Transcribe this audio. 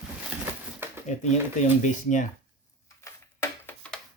Ito yung base niya.